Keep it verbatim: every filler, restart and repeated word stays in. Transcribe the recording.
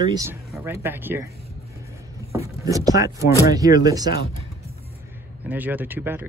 Batteries are right back here. This platform right here lifts out, and there's your other two batteries.